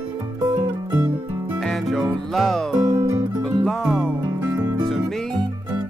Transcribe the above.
And your love belongs to me.